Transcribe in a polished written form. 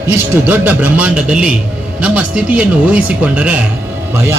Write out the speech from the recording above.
ಇಷ್ಟು ದೊಡ್ಡ ಬ್ರಹ್ಮಾಂಡದಲ್ಲಿ ನಮ್ಮ ಸ್ಥಿತಿಯನ್ನು ಊಹಿಸಿಕೊಂಡರೆ ಭಯ.